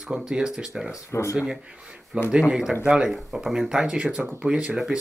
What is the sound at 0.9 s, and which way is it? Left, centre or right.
Speech, left.